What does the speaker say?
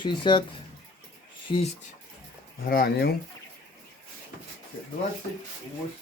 66 грамів. Це 28.